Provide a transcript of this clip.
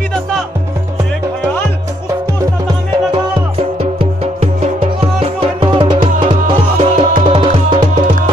दशा, ये ख्याल उसको सताने लगा।